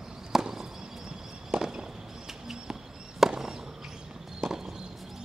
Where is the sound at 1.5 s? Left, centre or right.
Centre.